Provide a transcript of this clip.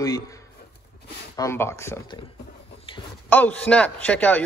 Unbox something. Oh snap, check out your